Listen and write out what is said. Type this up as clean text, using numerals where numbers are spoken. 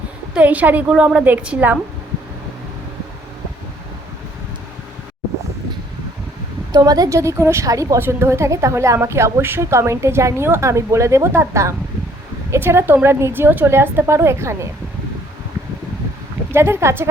তো এই শাড়িগুলো আমরা দেখছিলাম। তোমাদের যদি কোনো শাড়ি পছন্দ হয়ে থাকে তাহলে আমাকে অবশ্যই কমেন্টে জানিও, আমি বলে দেবো তার দাম। এছাড়া তোমরা নিজেও চলে আসতে পারো এখানে। যাদের কাছাকাছি।